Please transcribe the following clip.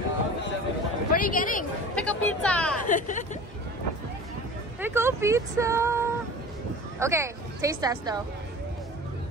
What are you getting? Pickle pizza! Pickle pizza! Okay, taste test though.